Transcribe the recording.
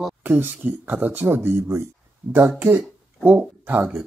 形式、形の DV だけをターゲッ